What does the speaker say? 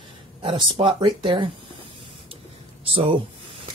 At a spot right there. So.